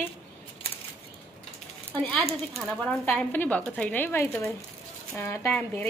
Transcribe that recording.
अनि आज चाहिँ खाना बनाउनु टाइम पनि भएको छैन है, by the way. Time धेरै।